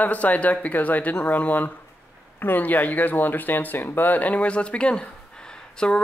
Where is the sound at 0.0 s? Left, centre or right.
Left.